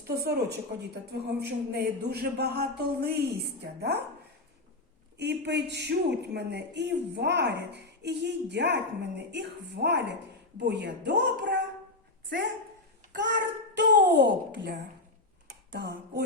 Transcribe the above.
Сто сорочок одіта, тому що в неї дуже багато листя, да? І печуть мене, і варять, і їдять мене, і хвалять, бо я добра, це картопля. Так, ось.